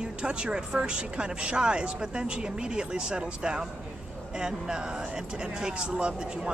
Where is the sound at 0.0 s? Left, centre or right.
Centre.